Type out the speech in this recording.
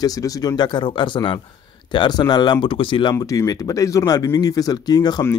Chelsea da su doon jàkkaarloog Arsenal, te Arsenal làmbatu ko si làmbatu yu métti. Ba tey journal bi mi ngi fësal kii nga xam ni.